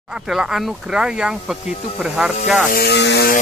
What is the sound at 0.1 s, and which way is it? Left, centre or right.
Speech, centre.